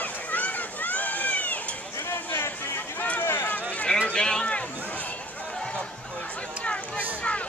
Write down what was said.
Get in there, G, get in there. Center down.